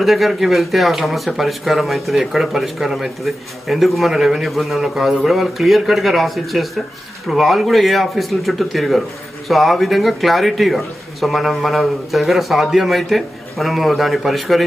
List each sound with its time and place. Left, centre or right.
0.0 s speech: centre